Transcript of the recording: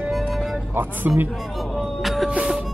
厚み。